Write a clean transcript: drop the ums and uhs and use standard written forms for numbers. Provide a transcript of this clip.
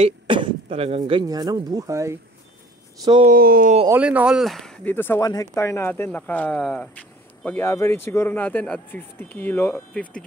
Talagang ganyan ang buhay. So, all in all, dito sa 1 hectare natin, pag-average siguro natin at 50 kilo, 50.